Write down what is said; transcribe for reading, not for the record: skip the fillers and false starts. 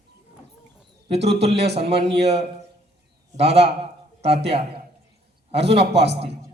पितृतुल्य सन्माननीय दादा तात्या अर्जुनप्पा असतील.